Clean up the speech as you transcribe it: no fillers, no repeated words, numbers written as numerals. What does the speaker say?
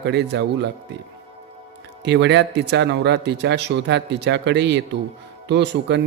जाऊ लागते. तेवढ्यात तिचा नवरा तिच्या शोधात तिच्याकडे येतो. तो सुकन्या.